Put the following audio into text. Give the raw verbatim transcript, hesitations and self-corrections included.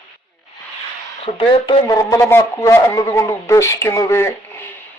ഹൃദയത്തെ നിർമ്മലമാക്കുക എന്നതുകൊണ്ട് ഉദ്ദേശിക്കുന്നത്.